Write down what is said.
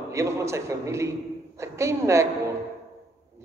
lewe van sy familie gekenmerk word.